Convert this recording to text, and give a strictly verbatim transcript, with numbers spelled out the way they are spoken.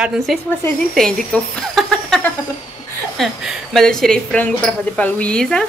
Não sei se vocês entendem o que eu falo. Mas eu tirei frango pra fazer pra Luísa.